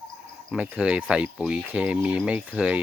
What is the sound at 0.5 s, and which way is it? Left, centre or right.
Speech, right.